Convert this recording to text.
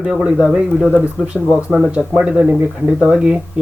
ವಿಡಿಯೋಗಳು ಇದಾವೆ. ಈ ವಿಡಿಯೋದ ಡಿಸ್ಕ್ರಿಪ್ಷನ್ ಬಾಕ್ಸ್ನ ಚೆಕ್ ಮಾಡಿದರೆ ನಿಮಗೆ ಖಂಡಿತವಾಗಿ.